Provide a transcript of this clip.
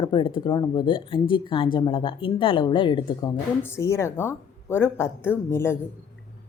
எடுத்துக்கிறோன்னும் போது 5 காஞ்ச மிளகாய் இந்த அளவில் எடுத்துக்கோங்க. சீரகம், ஒரு 10 மிளகு.